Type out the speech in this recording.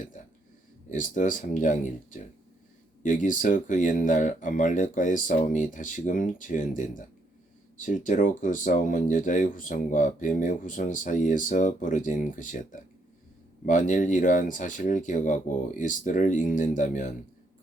에스더 3장 1절. 여기서 그 옛날 아말렉과의 싸움이 다시금 재현된다. 실제로 그 싸움은 여자의 후손과 뱀의 후손 사이에서 벌어진 것이었다. 만일 이러한 사실을 기억하고 에스더를 읽는다면